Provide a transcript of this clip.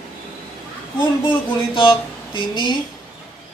কোনবোৰ গুণিতক 3?